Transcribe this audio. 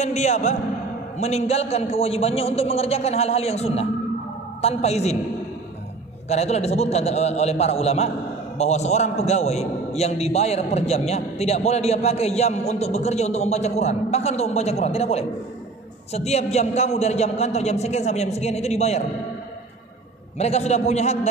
Dia apa? Meninggalkan kewajibannya untuk mengerjakan hal-hal yang sunnah tanpa izin. Karena itulah disebutkan oleh para ulama bahwa seorang pegawai yang dibayar per jamnya tidak boleh dia pakai jam untuk bekerja untuk membaca Quran, bahkan untuk membaca Quran tidak boleh. Setiap jam kamu dari jam kantor jam sekian sampai jam sekian itu dibayar. Mereka sudah punya hak.